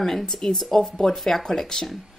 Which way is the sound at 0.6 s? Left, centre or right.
Centre.